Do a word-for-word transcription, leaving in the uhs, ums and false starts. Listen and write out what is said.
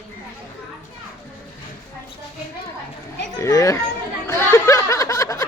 ఏ.